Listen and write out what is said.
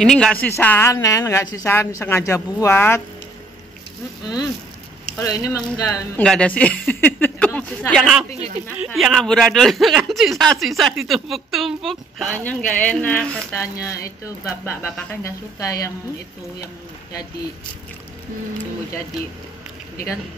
Ini nggak sisaan, Nen, nggak sisaan, sengaja buat. Kalau ini mah enggak. Nggak ada sih. Emang sisaan tapi nggak dimakan. Yang amburadul kan sisa-sisa ditumpuk-tumpuk. Soalnya nggak enak katanya itu bapak kan nggak suka yang itu yang jadi bumbu jadi. Jadi kan.